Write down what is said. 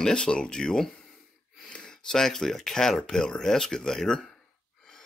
This little jewel, it's actually a Caterpillar excavator.